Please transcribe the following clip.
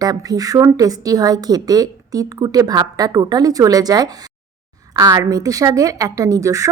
এটা ভীষণ টেস্টি হয় খেতে, তিতকুটে ভাবটা টোটালি চলে যায়। আর মেথি শাকের একটা নিজস্ব